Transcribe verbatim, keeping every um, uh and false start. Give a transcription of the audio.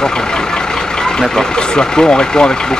D'accord. Ce à quoi on répond avec beaucoup.